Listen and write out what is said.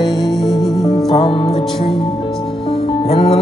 From the trees in the